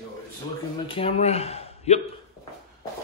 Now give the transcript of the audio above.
Always look in the camera. Yep.